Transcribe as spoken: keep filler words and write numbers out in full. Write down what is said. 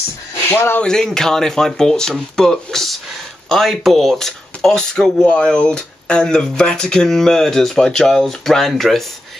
While I was in Cardiff, I bought some books. I bought Oscar Wilde and the Vatican Murders by Gyles Brandreth.